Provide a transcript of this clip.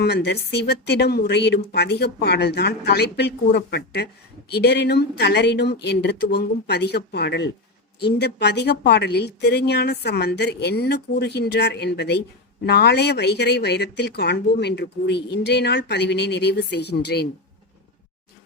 சம்பந்தர் சிவத்திடம் முறையிடும் பதிகப் பாடல்தான் தலைப்பில் கூறப்பட்ட இடறினும் தளரினும் என்று துவங்கும் பதிகப் பாடல். இந்த பதிகப் பாடலில் திருஞான சம்பந்தர் என்ன கூறுகின்றார் என்பதை நாளைய வைகறை வைரத்தில் காண்போம் என்று கூறி இன்றைய நாள் பதிவினை நிறைவு செய்கின்றேன்.